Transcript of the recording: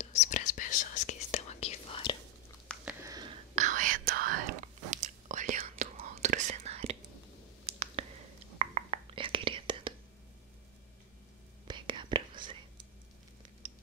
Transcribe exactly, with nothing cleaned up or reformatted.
Para as pessoas que estão aqui fora, ao redor, olhando um outro cenário. Eu queria tanto pegar pra você.